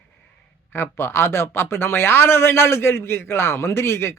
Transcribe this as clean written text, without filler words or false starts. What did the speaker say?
அப்போ நம்ம யாரை வேணாலும் கேள்வி கேட்கலாம், மந்திரியை கேட்கலாம்.